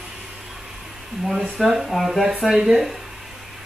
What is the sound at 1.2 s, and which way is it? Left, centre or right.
Speech, centre.